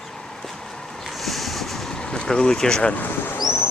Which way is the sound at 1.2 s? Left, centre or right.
Centre.